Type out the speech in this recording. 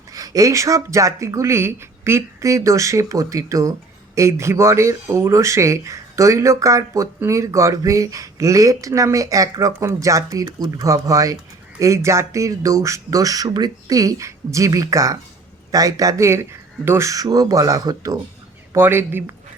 এই সব জাতিগুলি পিতৃদোষে পতিত। এই ধীবরের ঔরসে তৈলকার পত্নীর গর্ভে লেট নামে একরকম জাতির উদ্ভব হয়। এই জাতির দস্যুবৃত্তি জীবিকা, তাই তাদের দস্যুও বলা হতো। পরে।